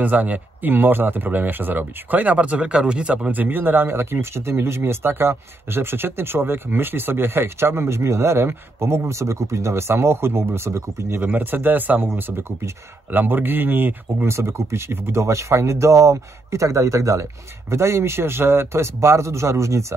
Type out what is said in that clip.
Rozwiązanie i można na tym problemie jeszcze zarobić. Kolejna bardzo wielka różnica pomiędzy milionerami a takimi przeciętnymi ludźmi jest taka, że przeciętny człowiek myśli sobie: hej, chciałbym być milionerem, bo mógłbym sobie kupić nowy samochód, mógłbym sobie kupić, nie wiem, Mercedesa, mógłbym sobie kupić Lamborghini, mógłbym sobie kupić i wybudować fajny dom i tak dalej, i tak dalej. Wydaje mi się, że to jest bardzo duża różnica.